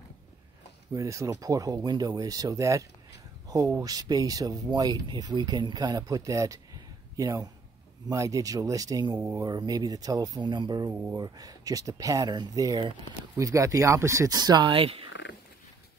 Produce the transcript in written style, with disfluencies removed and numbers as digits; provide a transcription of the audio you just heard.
Where this little porthole window is. So that whole space of white, if we can kind of put that, you know, my digital listing or maybe the telephone number or just the pattern there. We've got the opposite side.